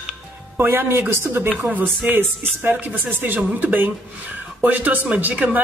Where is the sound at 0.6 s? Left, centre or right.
Right.